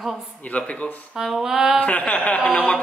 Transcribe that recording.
You love pickles? I love pickles. No more.